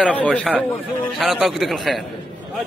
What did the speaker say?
أخويا شحال عطاوك ديك الخير؟